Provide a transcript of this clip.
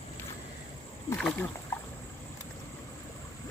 Ito.